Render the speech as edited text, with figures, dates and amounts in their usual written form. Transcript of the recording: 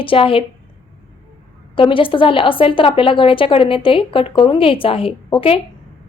आहेत. कमी जास्त झालं असेल तर आपल्याला गळ्याच्या कडेने ते कट करून घ्यायचं आहे. ओके.